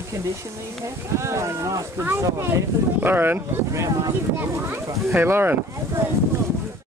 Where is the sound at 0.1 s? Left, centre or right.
Right.